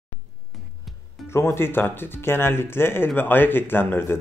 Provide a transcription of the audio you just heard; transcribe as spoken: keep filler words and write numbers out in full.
Romatoid artrit genellikle el ve ayak eklemlerinde.